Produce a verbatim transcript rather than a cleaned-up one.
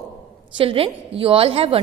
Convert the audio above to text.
Children, you all have